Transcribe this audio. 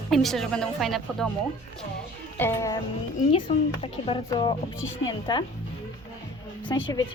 I myślę, że będą fajne po domu. Nie są takie bardzo obciśnięte. W sensie, wiecie,